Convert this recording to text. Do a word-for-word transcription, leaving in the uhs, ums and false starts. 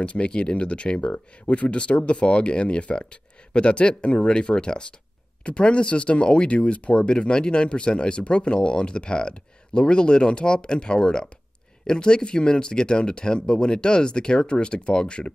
Making it into the chamber, which would disturb the fog and the effect. But that's it, and we're ready for a test. To prime the system, all we do is pour a bit of ninety-nine percent isopropanol onto the pad, lower the lid on top, and power it up. It'll take a few minutes to get down to temp, but when it does, the characteristic fog should appear.